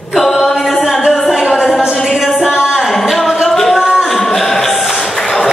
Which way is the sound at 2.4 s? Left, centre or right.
Right.